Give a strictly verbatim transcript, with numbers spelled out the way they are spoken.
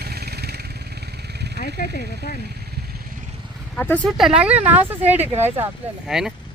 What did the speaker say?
ऐकायचं आहे का? काय ना, आता सुट्ट्या लागल्या ना, असंच हेडेक राहायचं आपल्याला. आहे ना.